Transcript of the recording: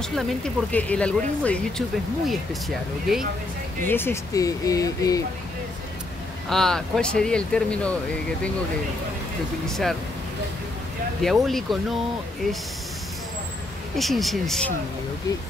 Solamente porque el algoritmo de YouTube es muy especial, ¿ok? Y es ¿cuál sería el término que tengo que utilizar? Diabólico no, es insensible, ¿ok?